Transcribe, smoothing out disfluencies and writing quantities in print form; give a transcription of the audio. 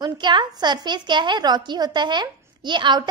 उनका सरफेस क्या है, रॉकी होता है। ये आउटर।